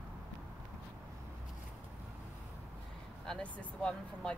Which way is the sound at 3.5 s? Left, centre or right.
Centre.